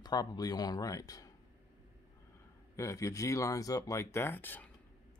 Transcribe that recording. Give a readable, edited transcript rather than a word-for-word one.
Probably on right. Yeah, if your G lines up like that,